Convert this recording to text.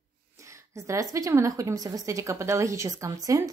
Здравствуйте, мы находимся в эстетико-подологическом центре.